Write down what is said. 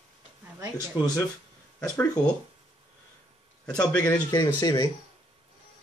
I like it. Exclusive. That's pretty cool. That's how big it is. You can't even see me.